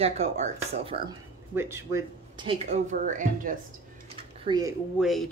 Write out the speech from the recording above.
DecoArt silver, which would take over and just create way